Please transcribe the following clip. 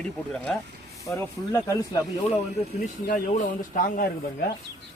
போட்டுருக்காங்க பாருங்க. ஃபுல்லாக கல் ஸ்லாப் எவ்வளோ வந்து ஃபினிஷிங்காக எவ்வளோ வந்து ஸ்ட்ராங்காக இருக்குது பாருங்க.